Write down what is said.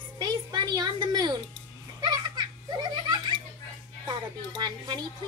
Space Bunny on the moon. That'll be 1 penny, please.